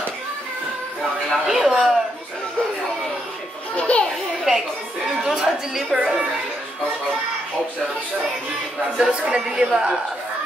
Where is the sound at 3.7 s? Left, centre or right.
Left.